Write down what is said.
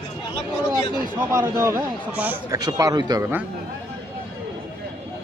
100 পার হতে হবে, 105। 100 পার হইতে হবে না?